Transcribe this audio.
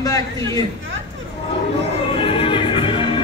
Back to you.